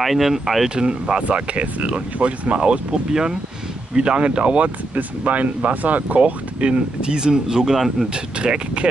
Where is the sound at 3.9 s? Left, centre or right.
Right.